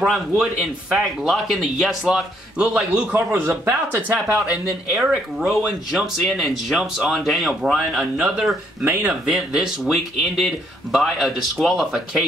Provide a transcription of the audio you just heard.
Bryan would, in fact, lock in the yes lock. Looked like Luke Harper was about to tap out, and then Erick Rowan jumps in and jumps on Daniel Bryan. Another main event this week ended by a disqualification.